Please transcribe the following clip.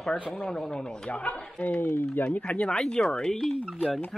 快中中中中中呀！哎呀，你看你那油儿，哎呀，你看。